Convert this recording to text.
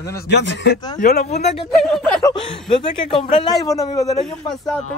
Yo la funda que tengo, pero desde que compré el iPhone, amigos, del año pasado.